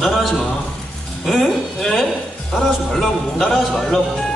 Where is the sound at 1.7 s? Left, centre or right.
Centre.